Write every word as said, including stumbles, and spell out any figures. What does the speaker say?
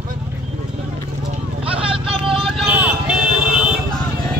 फसल का मुआवजा।